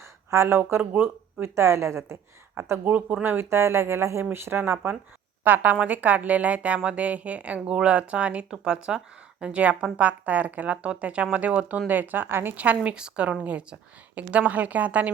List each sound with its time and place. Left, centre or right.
0.0 s speech: right
2.9 s a woman's voice: centre
3.2 s a woman's voice: right